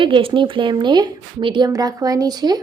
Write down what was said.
ગેસની ફ્લેમને મીડિયમ રાખવાની છે.